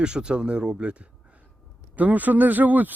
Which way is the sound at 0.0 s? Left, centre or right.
Centre.